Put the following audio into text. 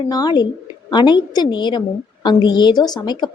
நாளின் அனைத்து நேரமும் அங்கு ஏதோ சமைக்கப்.